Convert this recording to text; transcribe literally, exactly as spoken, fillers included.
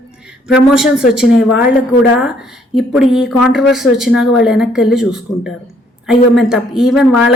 Promotions వచ్చినాయి. వాళ్ళు కూడా ఇప్పుడు ఈ కాంట్రవర్సీ వచ్చినాక వాళ్ళు వెనక్కి వెళ్ళి చూసుకుంటారు, అయ్యో మేము తప్పు, ఈవెన్ వాళ్ళ.